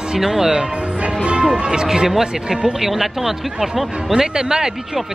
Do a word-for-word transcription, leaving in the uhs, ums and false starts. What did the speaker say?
Sinon, euh, excusez-moi, c'est très pauvre et on attend un truc, franchement, on a été mal habitué en fait.